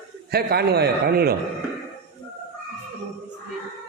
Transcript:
હે કાનુ આવ્યો, કાનુડો.